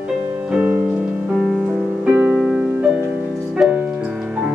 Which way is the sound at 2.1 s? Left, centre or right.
Right.